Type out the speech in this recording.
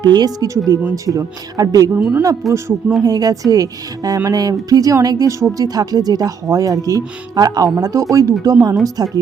বেশ কিছু বেগুন ছিল, আর বেগুনগুলো না পুরো শুকনো হয়ে গেছে, মানে ফ্রিজে অনেক দিন সবজি থাকলে যেটা হয় আর কি। আর আমরা তো ওই দুটো মানুষ থাকি।